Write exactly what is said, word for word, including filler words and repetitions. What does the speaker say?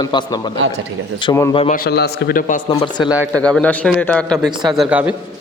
পাঁচ নাম্বার। আচ্ছা ঠিক আছে। সুমন ভাই মাশাআল্লাহ, আজকে ভিডিও পাঁচ নাম্বার ছেলে একটা গাভী আসলেন, এটা একটা বিগ সাইজের গাভী।